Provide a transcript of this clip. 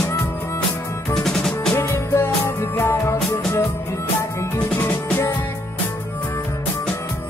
And if there's a guy all dressed up just like a Union Jack.